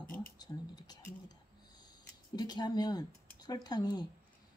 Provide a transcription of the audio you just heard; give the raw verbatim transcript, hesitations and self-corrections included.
저는 이렇게 합니다. 이렇게 하면 설탕이